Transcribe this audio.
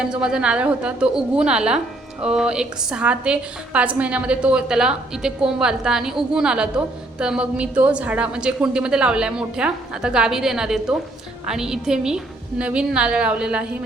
जो माझा नारळ होता तो उगवून आला. एक 6 ते 5 महिन्यामध्ये तो त्याला इथे कोंब आलता आणि उगवून आला तो. तर मग मी तो झाडा म्हणजे कुंडीमध्ये लावला आहे मोठ्या, आता गावी देणार येतो. आणि इथे मी नवीन नारळ लावलेला आहे.